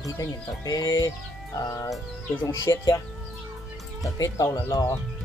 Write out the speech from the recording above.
Thì cái nhìn tập bé tôi dùng xét chứ tập bé tàu là lo.